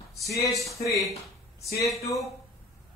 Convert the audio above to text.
CH3 CH2.